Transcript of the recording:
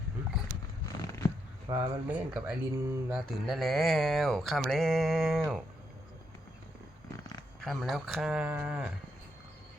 มามันไม่เล่นกับไอรินมาตื่นได้แล้วค่ำแล้ว ค่ำแล้วค่ะ